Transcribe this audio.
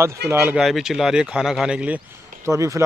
फिलहाल गाय भी चिल्ला रही है खाना खाने के लिए, तो अभी फिलहाल।